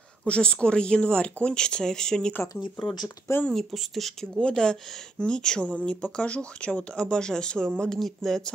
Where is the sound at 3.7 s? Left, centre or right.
Centre.